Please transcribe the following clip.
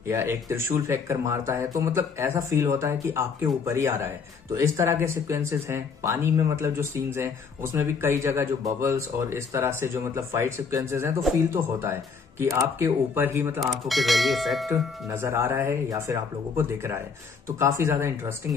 या एक त्रिशूल फेंक कर मारता है, तो मतलब ऐसा फील होता है कि आपके ऊपर ही आ रहा है। तो इस तरह के सीक्वेंसेस हैं। पानी में मतलब जो सीन्स हैं उसमें भी कई जगह जो बबल्स और इस तरह से जो मतलब फाइट सीक्वेंसेस हैं, तो फील तो होता है कि आपके ऊपर ही मतलब आंखों के जरिए इफेक्ट नजर आ रहा है या फिर आप लोगों को दिख रहा है। तो काफी ज्यादा इंटरेस्टिंग।